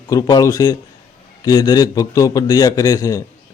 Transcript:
કૃપાળુ છે કે દરેક ભક્તો પર દયા કરે છે.